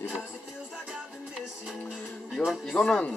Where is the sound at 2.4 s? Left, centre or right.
Left.